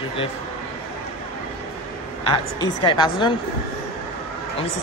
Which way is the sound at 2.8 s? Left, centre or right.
Centre.